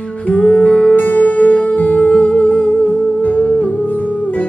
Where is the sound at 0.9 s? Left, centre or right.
Left.